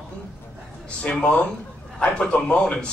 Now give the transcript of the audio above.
Simone? I put the moan in.